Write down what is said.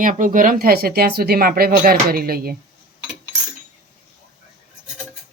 આપણું ગરમ થાય છે ત્યાં સુધીમાં આપણે વઘાર કરી લઈએ.